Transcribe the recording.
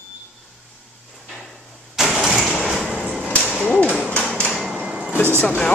Ooh, this is something else.